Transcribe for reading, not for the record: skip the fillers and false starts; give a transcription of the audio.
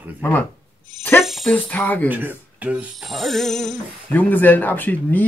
Mach mal. Tipp des Tages. Tipp des Tages. Junggesellenabschied nie.